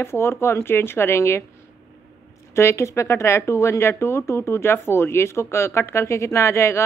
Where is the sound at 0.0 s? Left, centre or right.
Left.